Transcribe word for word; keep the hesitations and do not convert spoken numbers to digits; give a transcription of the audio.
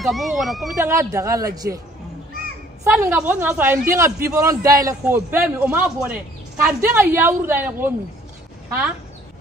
Gabugu kɔnɔ ko n bɛ taa n ka daga lajɛ. Sani ka bɔ, o nana sɔrɔ a ye n den ka bibɔrɔn dayɛlɛ k'o bɛɛ min, o m'a bɔ dɛ, ka n den ka yawuru dayɛlɛ k'o min han.